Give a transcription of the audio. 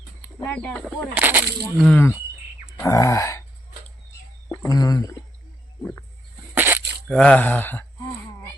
Murder করে। આહ. આહ.